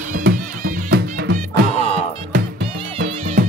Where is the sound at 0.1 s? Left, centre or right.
Right.